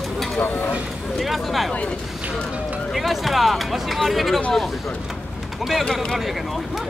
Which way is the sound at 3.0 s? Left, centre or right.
Centre.